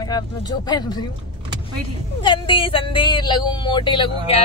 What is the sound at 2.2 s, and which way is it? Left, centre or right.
Speech, centre.